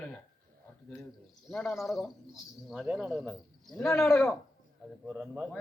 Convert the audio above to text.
என்னடா நாடகம்? அதே நாடகம் தாங்க. என்ன நாடகம்? அது இப்போ ஒரு 2 மாசம்.